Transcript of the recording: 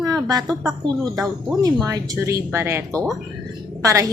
Nga ba to? Pakulo daw to ni Marjorie Barretto para